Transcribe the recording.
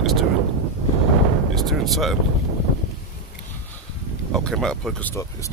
It's doing something. I came out of Pokestop. It's